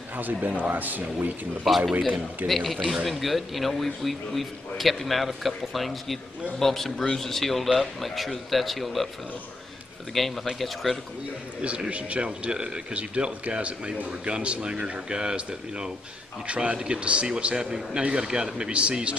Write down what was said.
How's he been the last week and the bye week and getting everything ready? He's been good. You know, we've kept him out of a couple things, get bumps and bruises healed up, make sure that that's healed up for the game. I think that's critical. Is it an interesting challenge because you've dealt with guys that maybe were gunslingers or guys that, you know, you tried to get to see what's happening. Now you got a guy that maybe sees